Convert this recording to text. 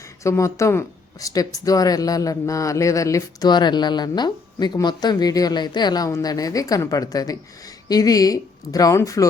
So మొత్తం steps ద్వారా వెళ్ళాలన్నా లేదా లిఫ్ట్ ద్వారా వెళ్ళాలన్నా మీకు మొత్తం వీడియోలో అయితే ఎలా ఉందనేది కనపడుతుంది. ఇది గ్రౌండ్ ఫ్లోర్.